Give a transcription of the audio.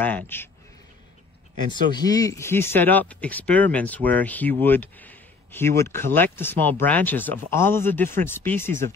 Branch. And so he set up experiments where he would collect the small branches of all of the different species of